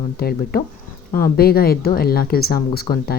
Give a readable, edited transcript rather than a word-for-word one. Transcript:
ಅಂತೇಳ್ಬಿಟ್ಟು ಬೇಗ ಎದ್ದು ಎಲ್ಲ ಕೆಲಸ ಮುಗಿಸ್ಕೊತಾ.